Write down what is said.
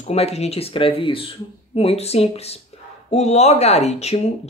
Como é que a gente escreve isso? Muito simples. O logaritmo